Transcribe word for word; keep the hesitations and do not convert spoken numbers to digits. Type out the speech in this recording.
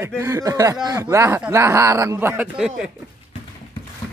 Na, naharang ba?